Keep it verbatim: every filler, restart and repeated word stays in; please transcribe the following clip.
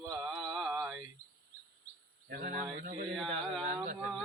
ভাই, তোমায় কি আর আমার।